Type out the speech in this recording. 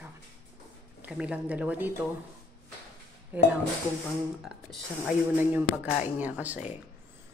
Kami lang dalawa dito. Kailangan kong pang sang-ayunan yung pagkain niya kasi.